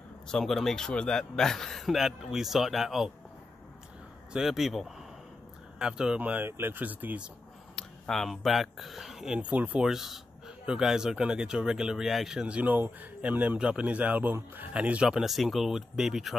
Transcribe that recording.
So I'm gonna make sure that we sort that out. So yeah, people, after my electricity's back in full force, you guys are gonna get your regular reactions. You know, Eminem dropping his album, and he's dropping a single with BabyTron.